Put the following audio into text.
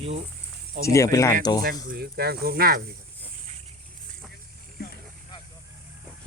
สิเลี้ยงเป็นล้านโต กลางทุ่งนาพี่.